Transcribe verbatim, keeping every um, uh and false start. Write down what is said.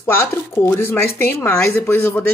Quatro cores, mas tem mais, depois eu vou deixar.